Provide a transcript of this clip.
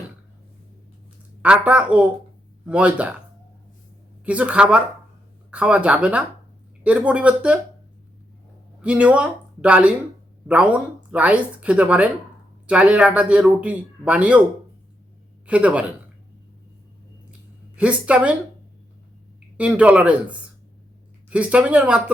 আটা ও ময়দা কিছু খাবার খাওয়া যাবে না। এর পরিবর্তে কিনোয়া, ডালিম, ব্রাউন রাইস খেতে পারেন। চালের আটা দিয়ে রুটি বানিয়েও খেতে পারেন। হিস্টামিন ইনটলারেন্স, হিস্টামিনের মাত্রা।